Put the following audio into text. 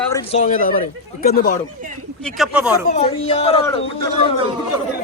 Favourite song ഏതാ പറയും? ഇക്കന്ന് പാടും. ഇക്കപ്പ പാടും.